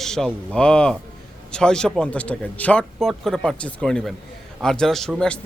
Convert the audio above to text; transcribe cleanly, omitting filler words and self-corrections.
মাশাআল্লাহ, 650 টাকায় ঝটপট করে পারচেস করে নেবেন। আর যারা শোরুমে আসতে